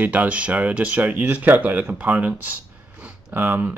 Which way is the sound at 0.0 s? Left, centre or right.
Right.